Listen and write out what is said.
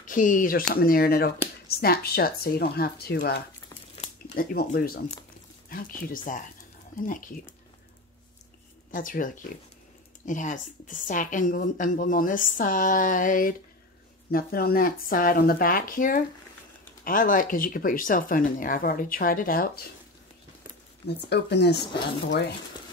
keys or something in there, and it'll snap shut so you don't have to, you won't lose them. How cute is that? Isn't that cute? That's really cute. It has the Sakk emblem on this side. Nothing on that side. On the back here, I like because you can put your cell phone in there. I've already tried it out. Let's open this bad boy.